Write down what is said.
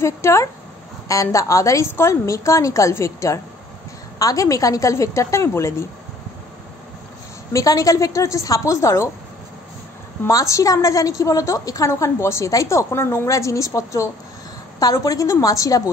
Vector and the other is called mechanical vector. আগে mechanical ভেক্টরটা আমি বলে দিই। মেকানিক্যাল ভেক্টর হচ্ছে, সাপোজ ধরো মাছিরা, আমরা জানি কি বলতো, এখান ওখান বসে, তাই তো? কোনো নোংরা জিনিসপত্র, তার উপরে কিন্তু মাছিরা।